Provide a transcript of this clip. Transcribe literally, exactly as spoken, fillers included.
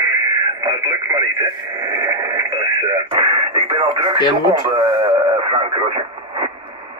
Maar het lukt maar niet, hè. Dus, uh, ik ben al druk Kenwood. zoekende, uh, Frank, Roger.